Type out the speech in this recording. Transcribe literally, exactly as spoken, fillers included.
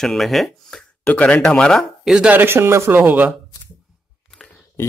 में है, तो करंट हमारा इस डायरेक्शन में फ्लो होगा।